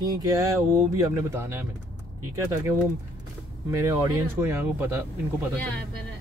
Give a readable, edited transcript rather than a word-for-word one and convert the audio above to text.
क्या है वो भी आपने बताना है हमें, ठीक है, ताकि वो मेरे ऑडियंस को यहाँ को पता, इनको पता चले।